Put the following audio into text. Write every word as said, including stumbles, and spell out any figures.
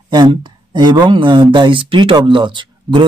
And এবং the spirit of lodge.